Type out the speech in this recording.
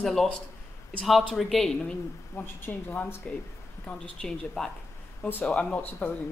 They're lost, it's hard to regain. I mean, once you change the landscape, you can't just change it back. Also, I'm not supposing.